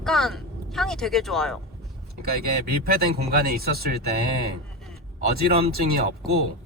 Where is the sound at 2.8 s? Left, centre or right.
Right.